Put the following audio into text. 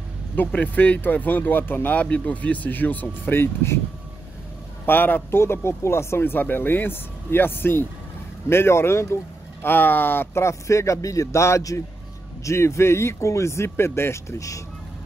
Do prefeito Evandro Watanabe e do vice Gilson Freitas para toda a população isabelense e assim melhorando a trafegabilidade de veículos e pedestres.